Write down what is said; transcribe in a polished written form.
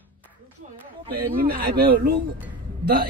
Pe nina ai pe lu da.